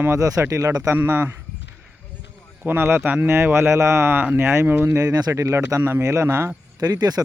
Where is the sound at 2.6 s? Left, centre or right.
Right.